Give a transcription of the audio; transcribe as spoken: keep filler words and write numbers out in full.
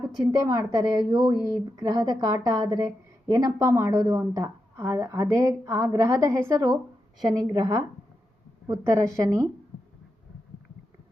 ಚಿಂತೆ ಮಾಡ್ತಾರೆ, ಅಯ್ಯೋ ಈ ಗ್ರಹದ ಕಾಟ ಆದರೆ ಏನಪ್ಪ ಮಾಡೋದು ಅಂತ. ಅದೇ ಆ ಗ್ರಹದ ಹೆಸರು ಶನಿ ಗ್ರಹ, ಉತ್ತರ ಶನಿ.